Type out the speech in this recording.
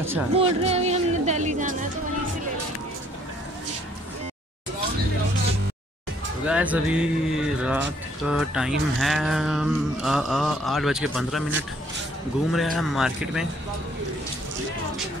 अच्छा। बोल रहे हैं अभी हमने दिल्ली जाना है तो वहीं से ले लेंगे। तो गाइस अभी रात का टाइम है 8:15। घूम रहे हैं मार्केट में।